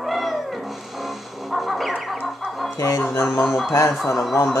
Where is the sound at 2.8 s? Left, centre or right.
Left.